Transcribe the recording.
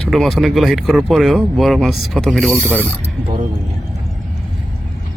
ছোট মাছ অনেকগুলো হিট করার পরেও বড় মাছ প্রথম হিট বলতে পারেন। বড়।